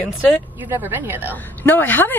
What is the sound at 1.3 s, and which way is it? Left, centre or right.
Speech, left.